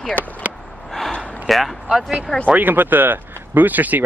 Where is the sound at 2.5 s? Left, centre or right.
Right.